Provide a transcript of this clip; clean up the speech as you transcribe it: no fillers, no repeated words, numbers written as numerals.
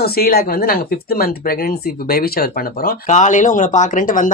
ஷீலாக்கு வந்து நாங்கள் 5th month pregnancy baby shower பண்ண போகிறோம். காலையில் உங்களை பார்க்குறேன்ட்டு.